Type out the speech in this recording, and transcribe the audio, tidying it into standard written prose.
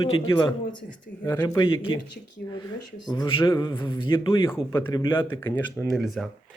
Суті діла, Оцих гриби, які гірчаків, от бачиш? Вже в їду їх употребляти, звісно, не можна.